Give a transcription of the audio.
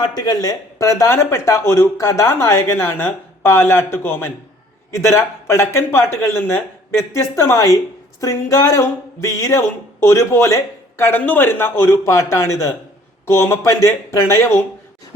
പാട്ടുകളിലെ പ്രധാനപ്പെട്ട ഒരു കഥാനായകനാണ് പാലാട്ട് കോമൻ. ഇതര വടക്കൻ പാട്ടുകളിൽ നിന്ന് വ്യത്യസ്തമായി ശൃംഗാരവും വീരവും ഒരുപോലെ കടന്നുവരുന്ന ഒരു പാട്ടാണിത്. കോമപ്പന്റെ പ്രണയവും.